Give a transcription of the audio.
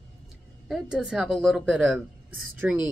It does have a little bit of stringy